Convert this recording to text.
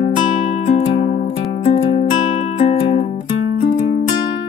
(no speech)